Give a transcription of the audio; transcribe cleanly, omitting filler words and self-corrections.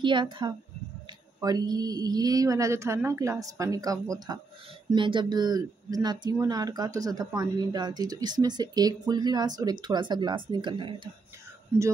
किया था। और ये वाला जो था ना ग्लास पानी का वो था। मैं जब बनाती हूँ अनार का तो ज़्यादा पानी नहीं डालती, तो इसमें से एक फुल ग्लास और एक थोड़ा सा ग्लास निकल आया था। जो।